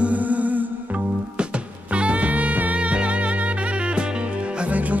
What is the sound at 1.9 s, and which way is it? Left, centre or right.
Music, right.